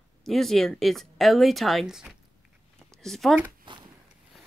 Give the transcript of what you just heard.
New Zealand is LA Times. Is from.